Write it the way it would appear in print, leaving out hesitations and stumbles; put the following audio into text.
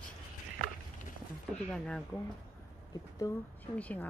뿌리가 나고 잎도 싱싱하고.